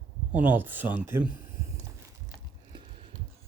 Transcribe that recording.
16 santim.